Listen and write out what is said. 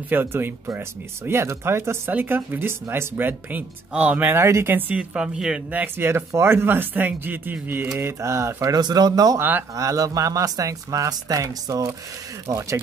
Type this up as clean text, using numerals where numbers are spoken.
Failed to impress me. So yeah, the Toyota Celica with this nice red paint. Oh man, I already can see it from here. Next, we have the Ford Mustang GT V8. For those who don't know, I love my Mustangs. So, oh, check